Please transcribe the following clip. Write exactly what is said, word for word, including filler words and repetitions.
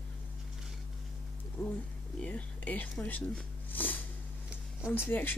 Well, yeah, eh, most of them. Onto the actual.